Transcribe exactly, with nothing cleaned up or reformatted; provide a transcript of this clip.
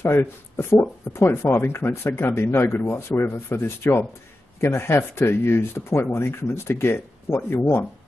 So the, four, the point five increments are gonna be no good whatsoever for this job. You're gonna have to use the point one increments to get what you want.